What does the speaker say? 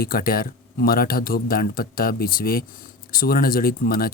कट्यार, मराठा धोप, दांडपत्ता, बिचवे, सुवर्णजडित मना.